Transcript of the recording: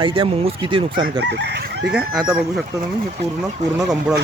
माहिती आहे मुंगूस किती नुकसान करते. ठीक आहे, आता बघू शकता तुम्ही, हे पूर्ण पूर्ण कंपाऊंड.